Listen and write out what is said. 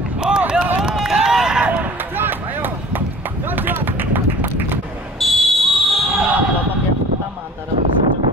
Inilah babak yang pertama antara Persija.